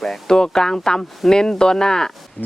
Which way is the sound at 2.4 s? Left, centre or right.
Left.